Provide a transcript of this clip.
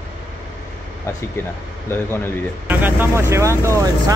Así que nada, lo dejo en el video. Acá estamos llevando el